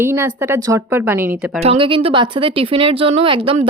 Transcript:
এই নাস্তাটা ঝটপট বানিয়ে নিতে পারো। সঙ্গে কিন্তু বাচ্চাদের টিফিনের জন্য একদম।